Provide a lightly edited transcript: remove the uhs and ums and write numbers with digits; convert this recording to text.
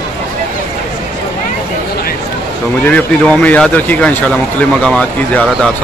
तो मुझे भी अपनी दुआओं में याद रखिएगा। इंशाअल्लाह मुख्तलिफ़ मकामात की ज़ियारत आप।